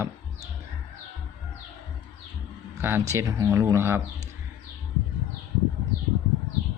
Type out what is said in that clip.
การเช็ดหัวลูกนะครับ